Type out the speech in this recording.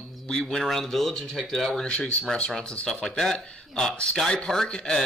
We went around the village and checked it out. We're going to show you some restaurants and stuff like that. Skypark.